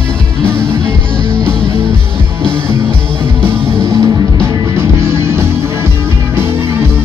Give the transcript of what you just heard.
(no speech)